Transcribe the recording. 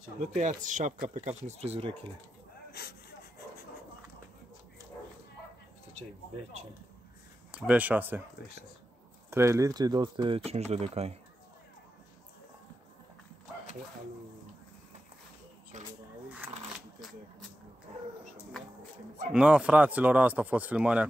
Nu te ia-ți șapca pe cap să nu-ți prinzi urechile. Asta ce-i VC? V6. 3 litri, 252 de cai. No, fraților, asta a fost filmarea.